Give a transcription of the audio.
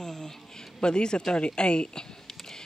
But these are 38.